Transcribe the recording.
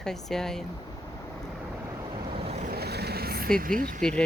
Хазяїн. Сидиш біля.